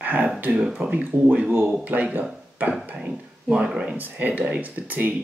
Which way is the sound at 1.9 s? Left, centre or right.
Right.